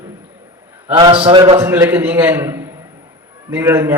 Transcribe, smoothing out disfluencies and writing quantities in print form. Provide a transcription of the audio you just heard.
ആ സമരപഥങ്ങളിലേക്ക് നീങ്ങാൻ നിങ്ങൾ.